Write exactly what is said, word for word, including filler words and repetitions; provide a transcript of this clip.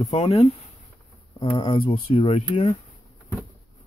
The phone in, uh, as we'll see right here.